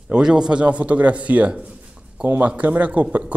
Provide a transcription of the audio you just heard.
Hoje eu vou fazer uma fotografia com uma câmera